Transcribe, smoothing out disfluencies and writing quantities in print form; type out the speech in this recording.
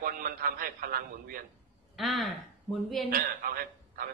คนมันทำให้พลังหมุนเวียน หมุนเวียน ทำให้